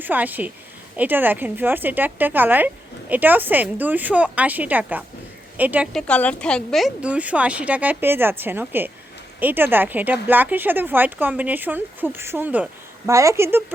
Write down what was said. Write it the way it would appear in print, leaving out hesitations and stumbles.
280। এটা দেখেন ভিউয়ার্স, এটা একটা কালার, এটাও সেম 280 টাকা। এটা একটা কালার থাকবে, 280 টাকায় পেয়ে যাচ্ছেন। ওকে, এটা দেখেন, এটা ব্ল্যাকের সাথে হোয়াইট কম্বিনেশন, খুব সুন্দর। ভাইরা কিন্তু।